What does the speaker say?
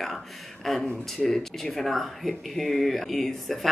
And to Jivana, who is the